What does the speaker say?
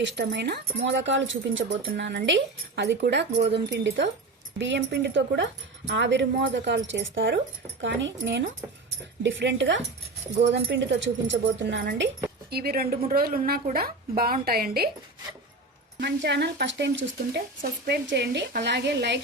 ఇష్టమైన మోదకాలు చూపించబోతున్నానండి. అది కూడా గోధుమ పిండితో, బియ్యం పిండితో కూడా ఆవిరి మోదకాలు చేస్తారు. కానీ నేను డిఫరెంట్గా గోధుమ పిండితో చూపించబోతున్నానండి. ఇవి 2-3 రోజులు ఉన్నా కూడా బాగుంటాయండి. మన channel first time చూస్తుంటే సబ్స్క్రైబ్ చేయండి, అలాగే లైక్.